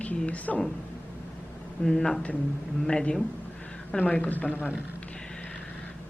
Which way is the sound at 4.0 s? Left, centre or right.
Left.